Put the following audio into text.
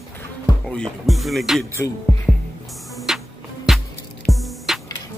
Oh yeah, we finna get to.